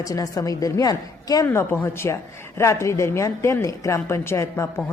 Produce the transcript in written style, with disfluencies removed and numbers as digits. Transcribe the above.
આજના સમય દરમિયાન કેમ ન પહોંચ્યા? રાત્રિ દરમિયાન તેમને ગ્રામ પંચાયતમાં.